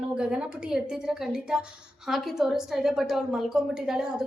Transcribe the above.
ಗಗನಪುಟಿ ಎದ್ದಿದ್ರೆ ಖಂಡಿತ ಹಾಕಿ ತೋರಿಸ್ತಾ ಇದ್ದೆ, ಬಟ್ ಅವಳು ಮಲ್ಕೊಂಡ್ಬಿಟ್ಟಿದ್ದಾಳೆ. ಅದು.